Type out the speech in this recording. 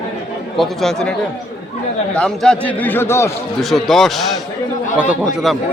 কত চাচ্ছেন এটা? দাম চাচ্ছি 210। 210। কত কত দাম?